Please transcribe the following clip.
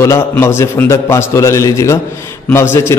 तोला, मग़ज़ फुंदक 5 तोला ले लीजिएगा, मग़ज़।